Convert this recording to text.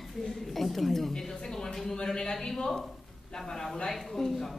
¿Cuántos hay? Entonces, como es un número negativo, la parábola es cóncava.